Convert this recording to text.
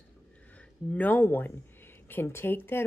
No one can take that